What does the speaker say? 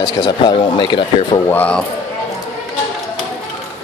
Because I probably won't make it up here for a while.